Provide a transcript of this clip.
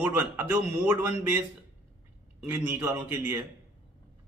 Mode 1, अब देखो mode 1 based ये नीट वालों के लिए है।